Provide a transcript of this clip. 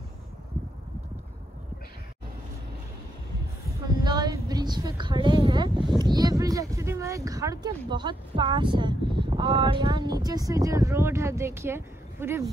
हम लोग ब्रिज पे खड़े हैं। ये ब्रिज एक्चुअली मेरे घर के बहुत पास है और यहाँ नीचे से जो रोड है देखिए पूरे।